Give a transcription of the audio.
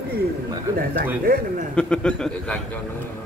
Cứ để dành thế nên là để dành cho nó.